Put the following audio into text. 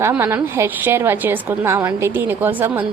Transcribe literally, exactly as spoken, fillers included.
మనం హెడ్ షేర్వా చేసుకుందామండి. దీనికోసం.